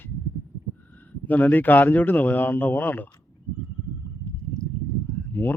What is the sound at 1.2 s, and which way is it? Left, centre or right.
Speech, left.